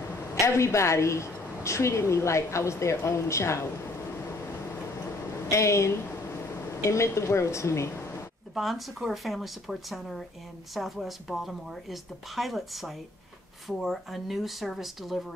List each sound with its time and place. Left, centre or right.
0.3 s a woman's voice: left
5.5 s a woman's voice: left
8.5 s a woman's voice: centre